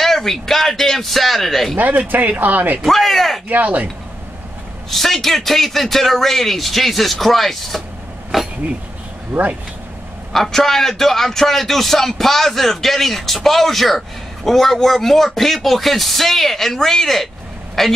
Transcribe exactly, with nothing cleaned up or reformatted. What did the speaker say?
Every goddamn Saturday. Meditate on it. Read it! Yelling. Sink your teeth into the ratings, Jesus Christ. Jesus Christ. I'm trying to do I'm trying to do something positive, getting exposure where, where more people can see it and read it. And